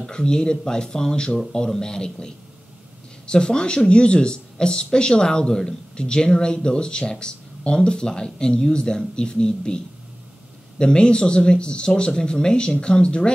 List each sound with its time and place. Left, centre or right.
0.0 s speech: centre
10.8 s speech: left